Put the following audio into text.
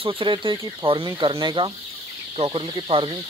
सोच रहे थे कि फार्मिंग करने का, कॉकरेल की फार्मिंग।